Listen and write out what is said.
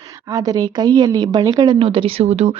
ಆದರೆ ಕೈಯಲ್ಲಿ ಬಳೆಗಳನ್ನು ಧರಿಸುವುದು.